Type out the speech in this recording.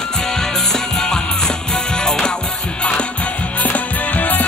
แล้วซิ่งมันเอาเราคือปากแตก